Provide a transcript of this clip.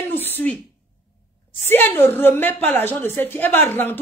Nous suit. Si elle ne remet pas l'argent de cette fille, elle va rentrer.